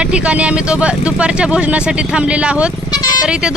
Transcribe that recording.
या ठिकाणी आम्ही दुपारच्या भोजनासाठी थांबलेलो आहोत. तर इथे.